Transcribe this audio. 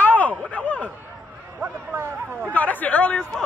Oh, what that was? What the flag for? You called that shit early as fuck.